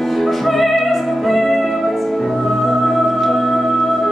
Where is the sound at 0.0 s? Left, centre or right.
Centre.